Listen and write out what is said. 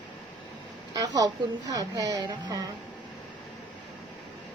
ขอบคุณค่ะแพรนะคะ